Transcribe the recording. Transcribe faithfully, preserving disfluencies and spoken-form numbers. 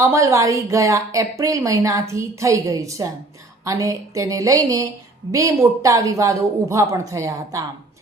અમલવારી ગયા એપ્રિલ મહિનાથી થઈ ગઈ છે અને તેને લઈને બે મોટા વિવાદો ઊભા પણ થયા હતા.